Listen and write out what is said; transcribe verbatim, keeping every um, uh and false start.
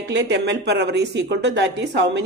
Calculate M L per hour is equal to, that is how many.